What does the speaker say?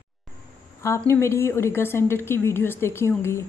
आपने मेरी ओरिगा सेंटर की वीडियोस देखी होंगी।